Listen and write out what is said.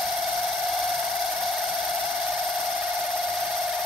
(no speech)